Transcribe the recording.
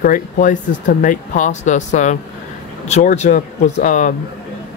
Great places to make pasta. So Georgia was